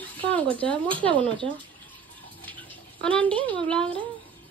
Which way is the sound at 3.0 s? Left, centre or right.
Centre.